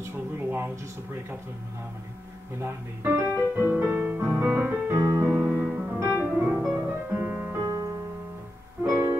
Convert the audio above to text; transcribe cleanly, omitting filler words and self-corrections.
For a little while, just to break up the monotony.